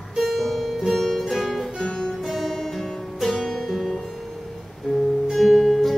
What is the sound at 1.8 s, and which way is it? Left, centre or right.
Music, centre.